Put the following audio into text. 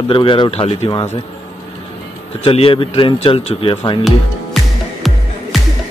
चादर वगैरह उठा ली थी वहाँ से। तो चलिए अभी ट्रेन चल चुकी है फाइनली।